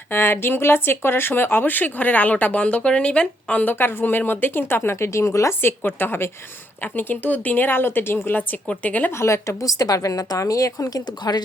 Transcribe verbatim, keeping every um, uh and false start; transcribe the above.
ডিমগুলা check করার সময় অবশ্যই ঘরের আলোটা বন্ধ করে নেবেন। অন্ধকার রুমের মধ্যে কিন্তু আপনাকে ডিমগুলা চেক করতে হবে। আপনি কিন্তু দিনের আলোতে ডিমগুলা চেক করতে গেলে ভালো একটা বুঝতে পারবেন না। তো আমি এখন কিন্তু ঘরের